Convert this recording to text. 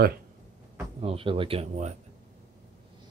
I don't feel like getting wet.